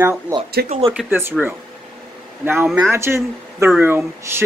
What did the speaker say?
Now, look, take a look at this room. Now imagine the room.